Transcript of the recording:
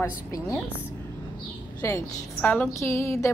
As pinhas. Gente, falam que